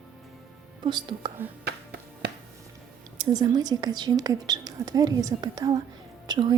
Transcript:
Постукала. За мить якась жінка відчинила двері і запитала, чого.